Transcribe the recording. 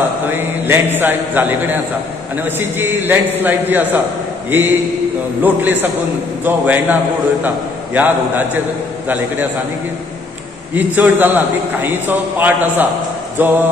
थंय लँडस्लायड जाले कडेन आसा आनी अशी जी लँडस्लायड जी आसा ही लोटले साकून जो वेर्णा रोड वयता ह्या रोडाचेर जाले कडेन आसा आनी ही चड जालना, ती कांयचो पार्ट आसा जो.